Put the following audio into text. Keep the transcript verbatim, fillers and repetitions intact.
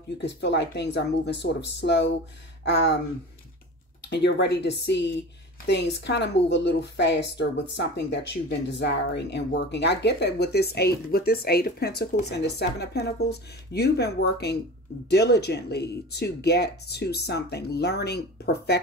You could feel like things are moving sort of slow, um, and you're ready to see things kind of move a little faster with something that you've been desiring and working. I get that with this eight, with this Eight of Pentacles and the Seven of Pentacles, you've been working diligently to get to something, learning, perfecting.